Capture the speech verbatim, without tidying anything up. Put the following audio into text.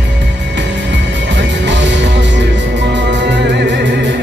Mein Kosmos ist mein.